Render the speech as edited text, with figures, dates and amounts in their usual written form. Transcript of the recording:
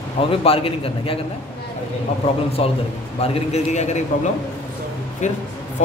और फिर बार्गेनिंग करना है। क्या करना है? और प्रॉब्लम सॉल्व करेंगे। बार्गेनिंग करके क्या करेंगे? प्रॉब्लम। फिर।